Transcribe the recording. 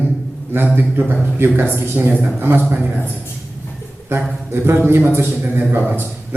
Na tych klubach piłkarskich się nie znam, a masz pani rację. Tak, proszę, nie ma co się denerwować.